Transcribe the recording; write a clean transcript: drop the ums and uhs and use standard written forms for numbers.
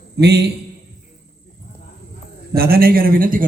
मी दादा नाईक यांना विनंती करतो.